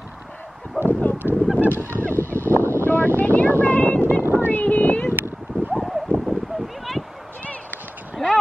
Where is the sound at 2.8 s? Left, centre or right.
Left.